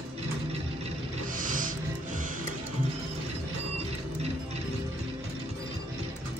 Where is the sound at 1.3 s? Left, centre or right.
Right.